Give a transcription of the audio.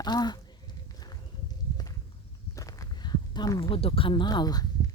А там водоканал.